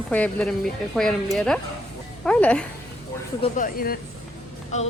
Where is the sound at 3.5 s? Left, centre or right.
Left.